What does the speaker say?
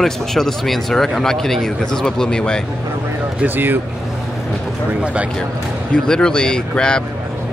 Show this to me in Zurich. I'm not kidding you, because this is what blew me away. Is you, let me bring this back here. You literally grab.